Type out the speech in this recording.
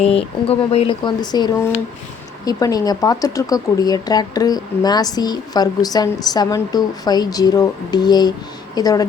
உங்கள் மொபைலுக்கு வந்து சேரும். இப்போ நீங்கள் பார்த்துட்ருக்கக்கூடிய tractor Massey Ferguson 7250 DI. இதோட.